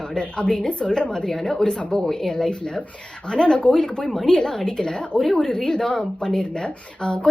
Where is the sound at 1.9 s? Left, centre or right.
Centre.